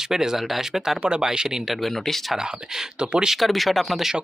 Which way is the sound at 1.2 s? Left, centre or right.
Right.